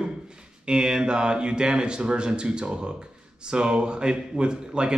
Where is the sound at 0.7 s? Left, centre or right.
Centre.